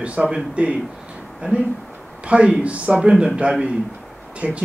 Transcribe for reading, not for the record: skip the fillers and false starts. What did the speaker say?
ས་བོན་ཏེ། ཨ་ནི་ཕ་ཡི་ས་བོན་དང་འདྲ་བའི་ཐེག་ཆེན།